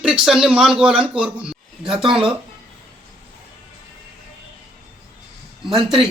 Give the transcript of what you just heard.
Tricks అన్ని మానుకోవాలని కోరుకుంటున్నాను. గతంలో మంత్రి